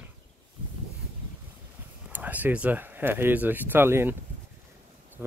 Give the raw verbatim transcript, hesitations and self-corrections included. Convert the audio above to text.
This is a, yeah, here's a Italian.